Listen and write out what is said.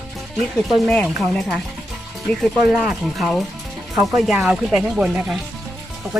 นี่คือต้นแม่ของเขานะคะ นี่คือต้นรากของเขา เขาก็ยาวขึ้นไปข้างบนนะคะ เขาก็